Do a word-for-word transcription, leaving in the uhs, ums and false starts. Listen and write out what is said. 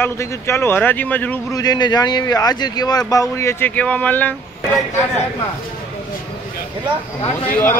ચાલુ થઈ ગયું. ચાલો હરાજીમાં જ રૂબરૂ જઈને જાણીએ આજે કેવા ભાવ રહે છે, કેવા માલના.